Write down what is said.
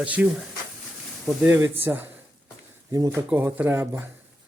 Подивиться, йому такого треба.